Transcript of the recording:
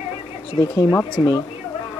So they came up to me.